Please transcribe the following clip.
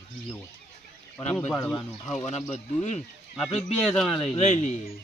બીજો હોય. પણ આ કોણ પાડવાનું? બધું હા, અને આ બધું રહ્યું ને, આપણે બે જણા લઈ લઈ લઈએ.